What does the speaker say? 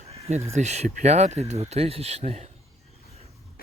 Є 2005, 2000.